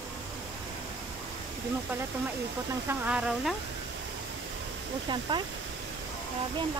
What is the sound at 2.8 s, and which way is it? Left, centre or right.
Speech, centre.